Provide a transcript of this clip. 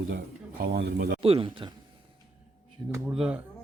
Burada havalandırmada. Buyurun muhtarım. Şimdi burada.